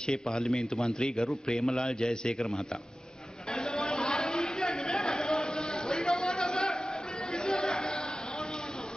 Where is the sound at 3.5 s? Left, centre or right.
Centre.